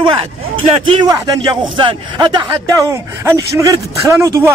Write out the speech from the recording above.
واحد 30 واحد أن يغخزان، أتحداهم أن نكشم غير الدخلان ودوار.